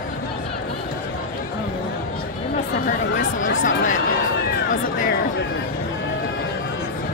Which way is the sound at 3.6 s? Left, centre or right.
Left.